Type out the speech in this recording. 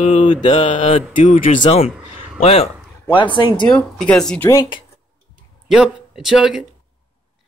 The Dewger Zone. Why I'm saying do? Because you drink. Yup, chug.